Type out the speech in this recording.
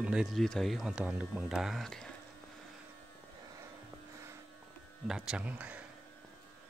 Đây Duy thấy hoàn toàn được bằng đá, đá trắng.